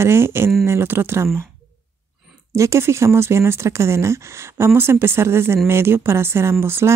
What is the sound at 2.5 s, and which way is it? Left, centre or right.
Speech, right.